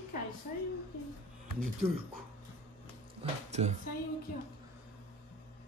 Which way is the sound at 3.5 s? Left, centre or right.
Right.